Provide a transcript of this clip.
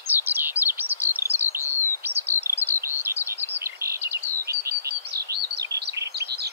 (no speech)